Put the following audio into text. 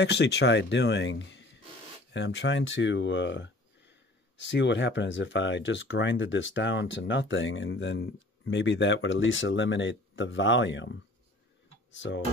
Actually tried doing, and I'm trying to see what happens if I just grinded this down to nothing, and then maybe that would at least eliminate the volume. So.